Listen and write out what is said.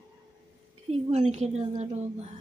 If you want to get a little